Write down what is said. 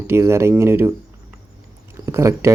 ചെയ്ത് തരാം. ഇങ്ങനെ ഒരു കറക്റ്റായിട്ട്.